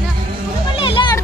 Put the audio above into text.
പുതുപ്പള്ളി എല്ലായിടത്തും.